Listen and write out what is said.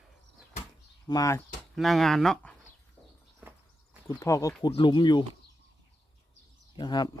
มาหน้างานเนาะ คุณพ่อก็ขุดหลุมอยู่นะครับ